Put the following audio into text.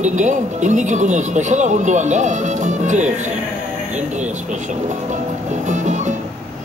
இன்னைக்கு கொஞ்சம் ஸ்பெஷலா கொண்டு வாங்க. KFC இன்றைய ஸ்பெஷல்.